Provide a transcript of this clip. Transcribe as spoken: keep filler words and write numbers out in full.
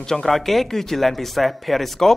ចុងក្រោយគេគឺជា lens ពិសេស Periscope។